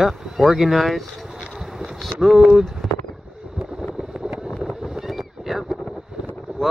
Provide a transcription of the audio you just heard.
Yeah, organized, smooth. Yeah.